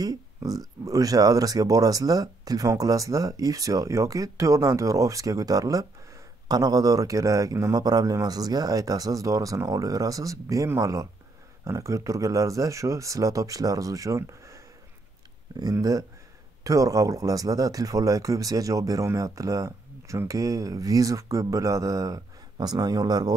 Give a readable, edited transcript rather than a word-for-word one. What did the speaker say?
O'sha adresga borasizlar, telefon qilasizlar и все. Yoki to'g'ridan to'g'ri ofisga ko'tarilib, qanaqa dori kerak, nima problema sizga aytasiz, dorisini olaverasiz bemalol. Mana ko'rib turganlaringizdek, shu sizlar topishlaringiz uchun endi to'g'ri qabul qilasizlarda. Telefonlarga ko'pisiga javob berolmayaptilar, chunki вызов ko'p bo'ladi. Masalan, yonlariga.